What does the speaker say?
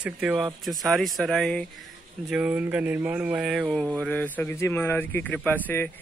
सकते हो आप जो सारी सराय जो उनका निर्माण हुआ है और सगजी महाराज की कृपा से।